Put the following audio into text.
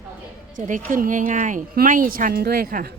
จะได้ขึ้นง่าย ๆ ไม่ชันด้วยค่ะ